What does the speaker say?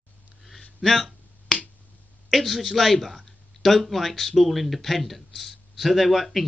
Now, Ipswich Labour don't like small independents, so they were